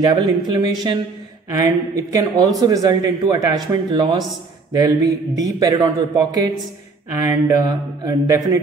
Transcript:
Gingival inflammation, and it can also result into attachment loss. There will be deep periodontal pockets and definitely.